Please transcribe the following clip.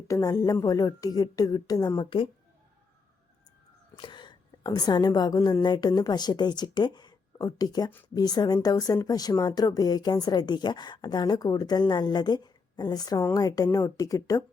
നല്ല പോലെ ഒട്ടിക്കിട്ട് കിട്ടും നമുക്ക്. അവസാന ഭാഗം നന്നായിട്ടൊന്ന് പശ തേച്ചിട്ട് ഒട്ടിക്കുക. B7000 പശ മാത്രം ഉപയോഗിക്കാൻ ശ്രദ്ധിക്കുക, അതാണ് കൂടുതൽ നല്ലത്. നല്ല സ്ട്രോങ് ആയിട്ട് തന്നെ ഒട്ടിക്കിട്ടും.